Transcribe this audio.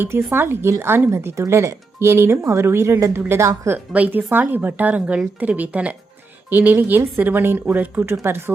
வைத்தியசாலையில் அனுமதித்துள்ளனர். எனினும் அவர் உயிரிழந்துள்ளதாக வைத்தியசாலை வட்டாரங்கள் தெரிவித்தன. இந்நிலையில் சிறுவனின் உடற்கூற்று.